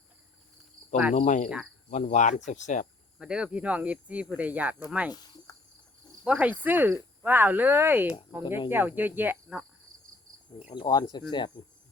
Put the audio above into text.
ต้มหน่อไม้ จ้ะ หวานๆแซ่บ มาเด้อพี่น้อง FC ผู้ใดอยากหน่อไม้บ่ให้ซื้อว่าเอาเลย ของยายแก้วเยอะแยะเนาะ ๆอ่อนๆแซ่บๆ